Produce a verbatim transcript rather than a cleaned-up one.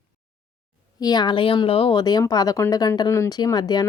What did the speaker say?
ఈ ఆలయంలో ఉదయం పదకొండు గంటల నుంచి మధ్యాహ్నం.